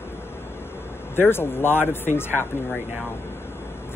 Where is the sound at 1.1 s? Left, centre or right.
Left.